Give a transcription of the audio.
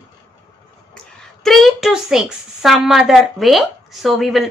3 to 6 some other way. So we will